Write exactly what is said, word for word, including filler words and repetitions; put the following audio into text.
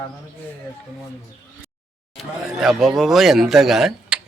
అబ్బాబాబో ఎంతగా.